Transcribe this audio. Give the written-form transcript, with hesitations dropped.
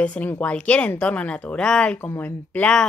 Puede ser en cualquier entorno natural, como en playas.